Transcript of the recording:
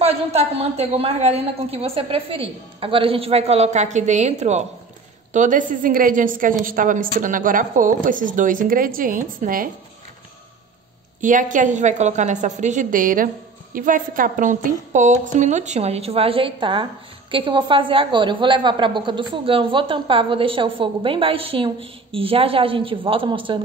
Pode untar com manteiga ou margarina, com o que você preferir. Agora a gente vai colocar aqui dentro, ó, todos esses ingredientes que a gente estava misturando agora há pouco, esses dois ingredientes, né? E aqui a gente vai colocar nessa frigideira e vai ficar pronto em poucos minutinhos. A gente vai ajeitar. O que que eu vou fazer agora? Eu vou levar pra boca do fogão, vou tampar, vou deixar o fogo bem baixinho e já já a gente volta mostrando.